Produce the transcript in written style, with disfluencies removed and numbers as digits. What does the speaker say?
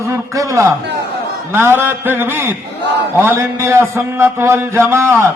হুজুর কেবলা, নারা তাকবীর, অল ইন্ডিয়া সুন্নাত ওয়াল জামাত।